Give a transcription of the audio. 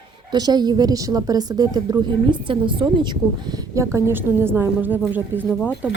Тож я її вирішила пересадити в друге місце на сонечку. Я, звісно, не знаю, можливо, вже пізновато.